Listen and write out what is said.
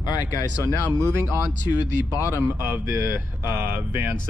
All right guys, so now moving on to the bottom of the van.